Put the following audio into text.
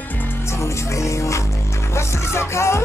Tell me what you really want. My shit is so cold.